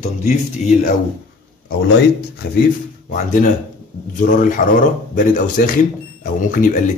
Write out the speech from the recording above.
تنظيف تقيل أو light خفيف، وعندنا زرار الحرارة بارد أو ساخن، أو ممكن يبقى.